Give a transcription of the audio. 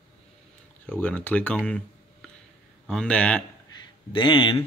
So we're gonna click on that. Then